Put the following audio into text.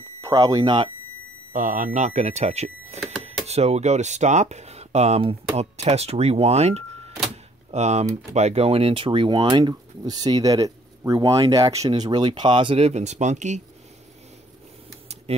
Probably not, I'm not going to touch it. So we'll go to stop. I'll test rewind. By going into rewind, we see that rewind action is really positive and spunky.